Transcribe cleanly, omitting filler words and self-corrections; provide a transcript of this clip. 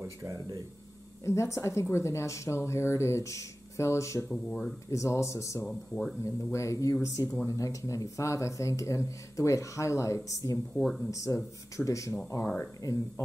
Always try to do. And that's, I think, where the National Heritage Fellowship Award is also so important in the way you received one in 1995, I think, and the way it highlights the importance of traditional art in